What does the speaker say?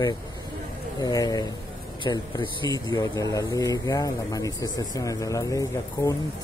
C'è il presidio della Lega, la manifestazione della Lega contro.